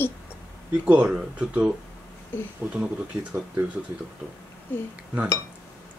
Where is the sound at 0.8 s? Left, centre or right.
Centre.